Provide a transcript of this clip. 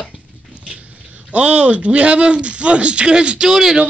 Oh, we have a first grade student over.